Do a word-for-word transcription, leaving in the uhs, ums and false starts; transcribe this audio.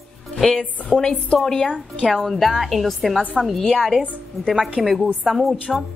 Es una historia que ahonda en los temas familiares, un tema que me gusta mucho.